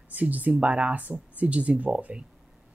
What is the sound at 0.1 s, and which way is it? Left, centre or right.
Speech, right.